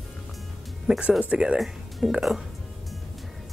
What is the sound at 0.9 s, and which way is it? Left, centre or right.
Speech, centre.